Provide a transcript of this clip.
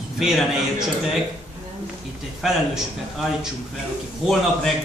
Félre ne értsetek, itt egy felelősöket állítsunk fel, akik holnap reggel.